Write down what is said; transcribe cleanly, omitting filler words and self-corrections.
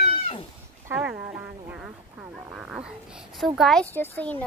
Power mode on, yeah. Power mode on. So guys, just so you know.